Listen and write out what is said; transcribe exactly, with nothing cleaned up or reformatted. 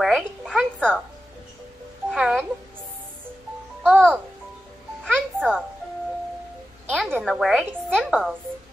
Word pencil. Pen, s, ol, pencil. And in the word symbols.